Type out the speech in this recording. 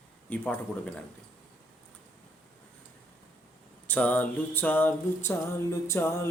ఈ పాట కూడా వినండి. చాలు చాలు చాలు చాలు.